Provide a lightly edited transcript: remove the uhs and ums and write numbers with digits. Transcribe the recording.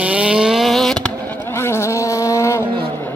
(no speech)